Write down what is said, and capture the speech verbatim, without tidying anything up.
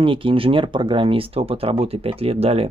Некий инженер-программист, опыт работы пять лет, далее.